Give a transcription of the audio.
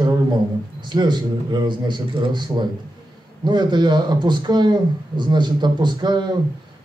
Молны. Следующий, значит, слайд. Ну, это я опускаю, значит, опускаю.